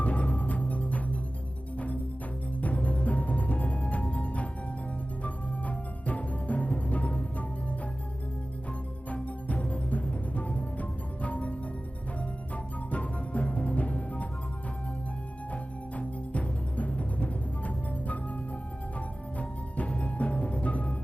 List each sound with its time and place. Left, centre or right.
0.0 s music: left
2.6 s music: left
9.0 s music: left
12.9 s music: left
16.0 s music: left